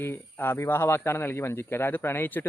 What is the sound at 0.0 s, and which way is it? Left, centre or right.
Speech, left.